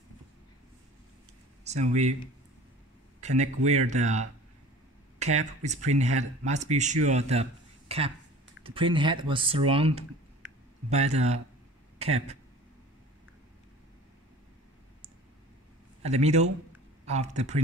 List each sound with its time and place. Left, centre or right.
1.6 s speech: right
3.2 s a sound: right
3.6 s speech: right
16.0 s speech: centre